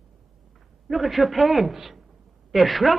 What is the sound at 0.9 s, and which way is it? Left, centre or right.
A man's voice, centre.